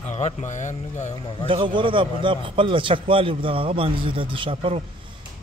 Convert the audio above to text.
غټ مایان نه دی، یو دغه ګوره، دا په خپل لچکوالي دغه هغه باندې د شاپرو.